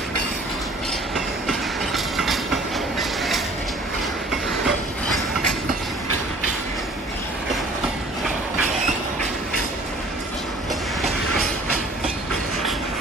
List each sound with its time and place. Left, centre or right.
2.1 s train: centre